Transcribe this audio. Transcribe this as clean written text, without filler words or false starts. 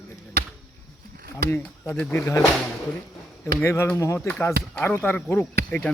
আমি তাদের দীর্ঘায়ু কামনা করি এবং এইভাবে মহতি কাজ আরও তারা করুক, এটা।